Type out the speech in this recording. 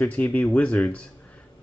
TB Wizards.